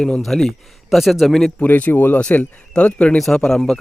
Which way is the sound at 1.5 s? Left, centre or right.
Left.